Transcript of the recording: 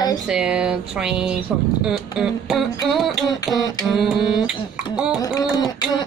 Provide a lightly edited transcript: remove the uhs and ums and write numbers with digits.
1, 2, 3, 4.